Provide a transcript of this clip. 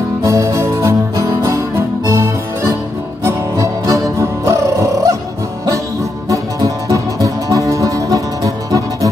(no speech)